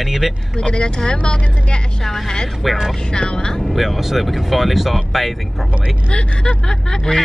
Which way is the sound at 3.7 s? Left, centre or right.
Centre.